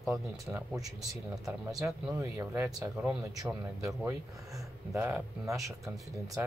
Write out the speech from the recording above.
Дополнительно очень сильно тормозят, ну и являются огромной черной дырой, да, наших конфиденциальных.